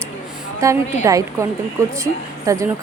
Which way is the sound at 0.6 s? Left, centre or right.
Centre.